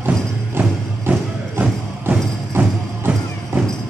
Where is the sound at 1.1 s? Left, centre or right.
Right.